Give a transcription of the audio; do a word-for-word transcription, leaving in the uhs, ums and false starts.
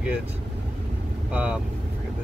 Get, um, forget the